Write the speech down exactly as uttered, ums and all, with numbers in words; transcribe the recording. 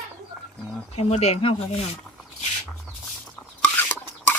ไข่มดแดงเข้าค่ะพี่น้อง